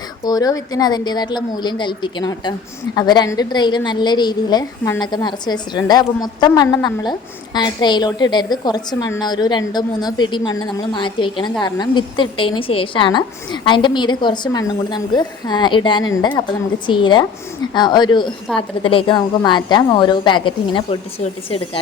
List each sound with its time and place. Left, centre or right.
0.3 s a woman's voice: centre